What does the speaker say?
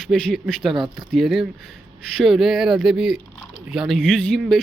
65-70 tane attık diyelim. Şöyle herhalde bir yani 125.